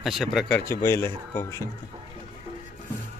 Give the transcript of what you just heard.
अशा प्रकारचे बैल आहेत, पाहू शकता.